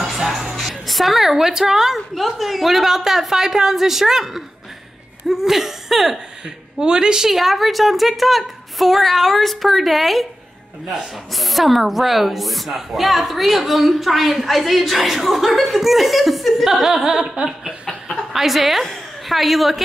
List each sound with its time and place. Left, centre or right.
0.0 s music: centre
0.6 s a woman's voice: centre
5.3 s laughter: centre
6.8 s laughter: centre
7.2 s a woman's voice: centre
11.3 s a woman's voice: centre
17.1 s laughter: centre
18.1 s a woman's voice: centre